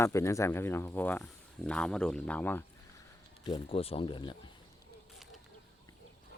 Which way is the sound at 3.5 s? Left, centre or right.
Left.